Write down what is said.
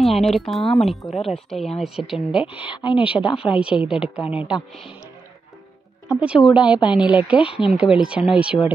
ഞാനൊരു കാ മണിക്കൂർ റെസ്റ്റ് ചെയ്യാൻ വെച്ചിട്ടുണ്ട്. അതിനുശേഷം ഇതാ ഫ്രൈ ചെയ്തെടുക്കുകയാണ് കേട്ടോ. അപ്പോൾ ചൂടായ പാനിലേക്ക് നമുക്ക് വെളിച്ചെണ്ണ ഒഴിച്ച് കൊടുക്കാം.